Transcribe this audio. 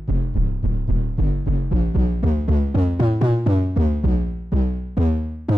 (no speech)